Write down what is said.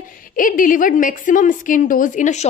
It delivered maximum skin dose in a short.